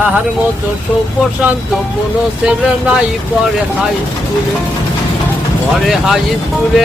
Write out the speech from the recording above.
তাহার মতো সভ্য শান্ত কোনো ছেলে নাই পড়ে হাই স্কুলে, পড়ে হাই স্কুলে।